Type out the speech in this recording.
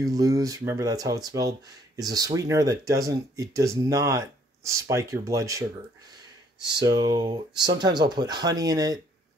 Remember that's how it's spelled, is a sweetener that does not spike your blood sugar. So sometimes I'll put honey in it.